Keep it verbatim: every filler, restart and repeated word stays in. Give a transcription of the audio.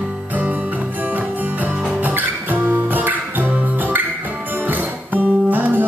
I